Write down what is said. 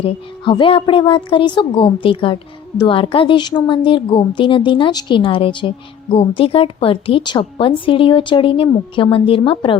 હવે આપણે વાત કરીશું ગોમતી ઘાટ. દ્વારકાધીશનું મંદિર ગોમતી નદીના જ કિનારે છે. ગોમતી ઘાટ પરથી 56 સીડીઓ ચડીને મુખ્ય મંદિરમાં પ્રવેશ.